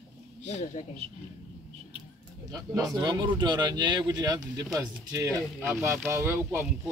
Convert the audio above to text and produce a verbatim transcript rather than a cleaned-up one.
Ndozvazvakaita. Ndanzwa muri kutaura nyaya yekuti hanzi ndepaziteya apa apa wekwamuko.